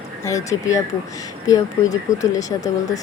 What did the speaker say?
আর হচ্ছে পিয়াপু পিয়াপু ওই যে পুতুলের সাথে বলতেছে।